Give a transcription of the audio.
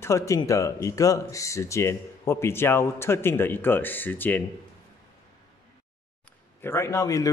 特定的一个时间，或比较特定的一个时间。Okay, right now we look.